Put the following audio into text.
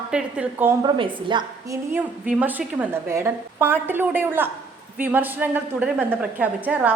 പാട്ടെഴുത്തിൽ compromise ഇല്ല, ഇനിയും വിമർശിക്കുമെന്ന് വേടൻ. പാട്ടിലൂടെയുള്ള വിമർശനങ്ങൾ തുടരുമെന്ന് പ്രഖ്യാപിച്ച.